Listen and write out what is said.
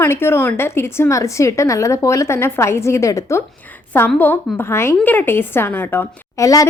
മണിക്കൂർ കൊണ്ട് തിരിച്ച് മറിച്ചിട്ട് നല്ലതുപോലെ തന്നെ ഫ്രൈ ചെയ്തെടുത്തു. സംഭവം ഭയങ്കര ടേസ്റ്റാണ് കേട്ടോ. എല്ലാവരും.